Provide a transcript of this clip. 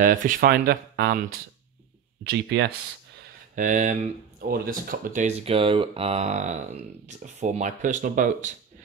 Fishfinder and GPS. Ordered this a couple of days ago and for my personal boat.